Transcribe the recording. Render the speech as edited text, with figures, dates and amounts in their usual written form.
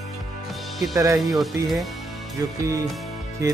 की तरह ही होती है, जो कि खेत।